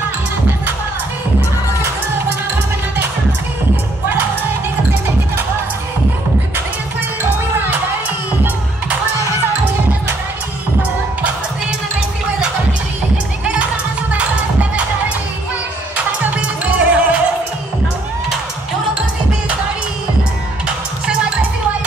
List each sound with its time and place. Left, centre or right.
7.5 s music: right
14.1 s music: centre
16.3 s music: centre
20.6 s music: centre